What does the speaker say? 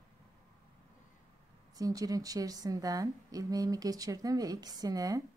Zincirin içerisinden ilmeğimi geçirdim ve ikisini.